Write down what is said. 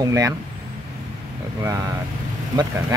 Không lén hoặc là mất cả.